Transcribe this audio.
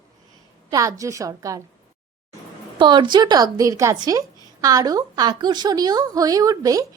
রাজ্য সরকার। পর্যটকদের কাছে আরও আকর্ষণীয় হয়ে উঠবে।